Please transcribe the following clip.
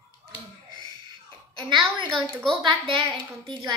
And now we're going to go back there and continue.